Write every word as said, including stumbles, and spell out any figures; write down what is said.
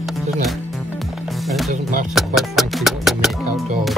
Doesn't it? And it doesn't matter, quite frankly, what you make outdoors.